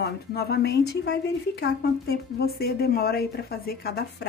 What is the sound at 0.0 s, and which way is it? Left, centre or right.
A woman's voice, left.